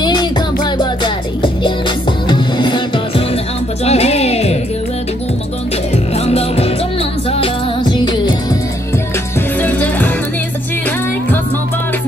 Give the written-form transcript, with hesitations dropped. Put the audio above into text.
깜팔과 다리 살 빠졌네 안 빠졌네 그게 왜 궁금한 건데 반가웠던 맘 사라지게 쓸데없는 인사치레. Cause my body's.